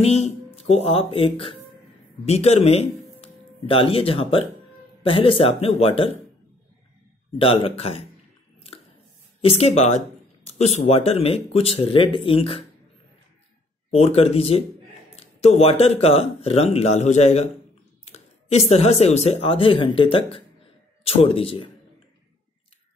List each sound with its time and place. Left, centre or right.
0.0 s speech: left
7.3 s speech: left
9.4 s speech: left
13.8 s speech: left